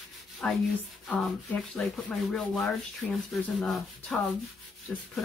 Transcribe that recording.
I use, actually I put my real large transfers in the tub, just put